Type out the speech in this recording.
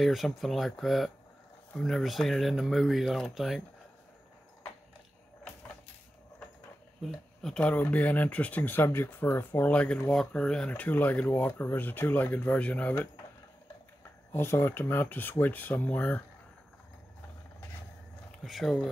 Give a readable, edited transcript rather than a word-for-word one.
Or something like that. I've never seen it in the movies, I don't think. But I thought it would be an interesting subject for a four-legged walker and a two-legged walker versus a two-legged version of it. Also have to mount the switch somewhere. I'll show.